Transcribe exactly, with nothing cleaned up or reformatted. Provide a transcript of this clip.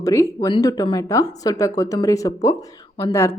ಕೊಬ್ಬರಿ, ಒಂದು ಟೊಮೆಟೊ, ಸ್ವಲ್ಪ ಕೊತ್ತಂಬರಿ ಸೊಪ್ಪು, ಒಂದು ಅರ್ಧ.